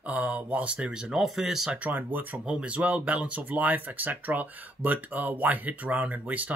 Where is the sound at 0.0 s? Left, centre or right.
Right.